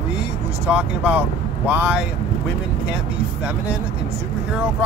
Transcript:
Lee, who's talking about why women can't be feminine in superhero.